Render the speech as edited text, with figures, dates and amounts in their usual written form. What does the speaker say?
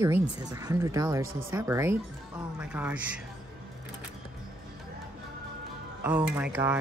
Figurine says $100. Is that right? Oh my gosh. Oh my gosh.